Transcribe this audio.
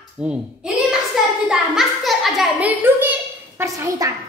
Ini masker kita, masker ajaib melindungi persahitan.